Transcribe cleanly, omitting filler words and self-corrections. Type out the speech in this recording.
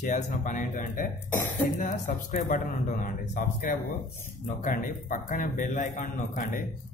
చేయాల్సిన పని ఏంటంటే కింద సబ్స్క్రైబ్ బటన్ ఉంటుందండి, సబ్స్క్రైబ్ నొక్కండి, పక్కనే బెల్ ఐకాన్ నొక్కండి.